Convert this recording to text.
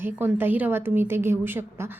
कोणताही रवा तुम्ही इथे घेऊ शकता.